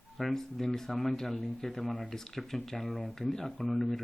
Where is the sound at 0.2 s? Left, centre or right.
Centre.